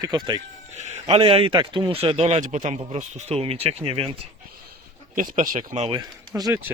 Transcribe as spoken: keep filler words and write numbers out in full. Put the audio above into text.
Tylko w tej. Ale ja i tak tu muszę dolać, bo tam po prostu z tyłu mi cieknie, więc jest pesiek mały. Życie.